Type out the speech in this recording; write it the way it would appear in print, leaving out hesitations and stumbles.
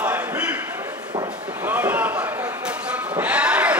Godt arbejde.